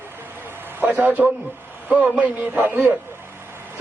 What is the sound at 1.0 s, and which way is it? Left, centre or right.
A man's voice, right.